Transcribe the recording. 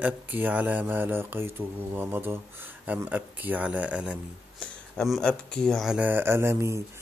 أبكي على ما لاقيته ومضى، أم أبكي على ألمي، أم أبكي على ألمي.